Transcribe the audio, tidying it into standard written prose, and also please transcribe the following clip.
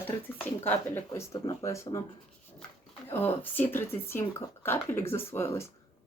37 капелек, ось тут написано. О, всі 37 капелек засвоїлись.